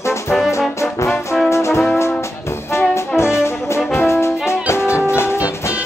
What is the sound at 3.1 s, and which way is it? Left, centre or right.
Brass instrument, left.